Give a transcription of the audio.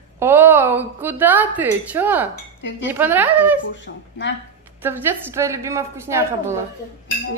О, куда ты? Чё? Не понравилось? Кушал. На. Это в детстве твоя любимая вкусняха была.